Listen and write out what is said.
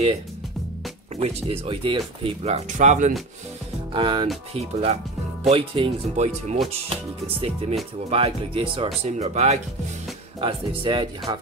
Which is ideal for people that are traveling and people that buy things and buy too much. You can stick them into a bag like this or a similar bag. As they've said, you have